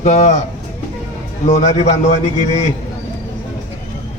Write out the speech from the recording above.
तर लोणारी बांधवांनी केली.